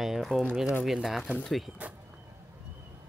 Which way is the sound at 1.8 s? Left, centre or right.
Centre.